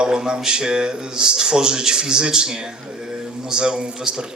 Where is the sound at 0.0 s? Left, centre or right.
Right.